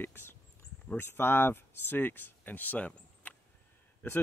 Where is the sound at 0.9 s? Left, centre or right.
Left.